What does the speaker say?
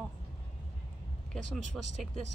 Guess I'm supposed to take this.